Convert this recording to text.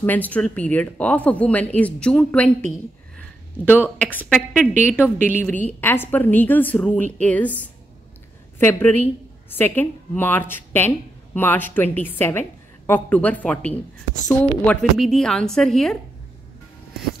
Menstrual period of a woman is June 20. The expected date of delivery as per Naegele's rule is February 2nd, March 10, March 27, October 14. So what will be the answer here?